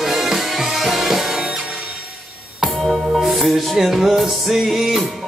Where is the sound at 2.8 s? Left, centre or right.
Centre.